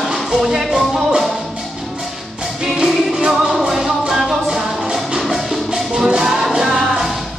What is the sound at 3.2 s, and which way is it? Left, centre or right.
Music, centre.